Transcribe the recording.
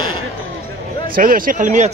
29 قل 100.